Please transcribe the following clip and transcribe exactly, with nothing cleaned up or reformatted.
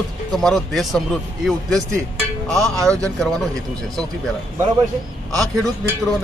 તો મારો દેશ સમૃદ્ધ, એ ઉદ્દેશથી આ આયોજન કરવાનો હેતુ છે. સૌથી પહેલા બરાબર છે. આ ખેડૂત મિત્રોને.